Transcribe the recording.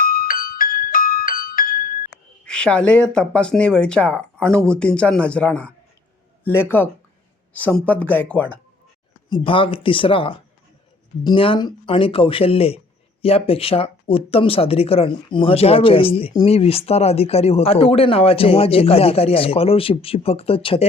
शालेय तपासणीवेळच्या अनुभूतींचा नजराणा. लेखक संपत गायकवाड. भाग तिसरा. ज्ञान आणि कौशल्ये यापेक्षा उत्तम सादरीकरण महत्त्वाचे असते. ज्यावेळी मी विस्तार अधिकारी होतो आटुगडे नावाचे तेव्हा जिल्ह्यात एक अधिकारी आहेत. स्कॉलरशिपची फक्त